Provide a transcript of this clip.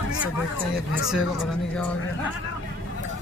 इसको देखते हैं, ये भैंसे को पता नहीं क्या हो गया।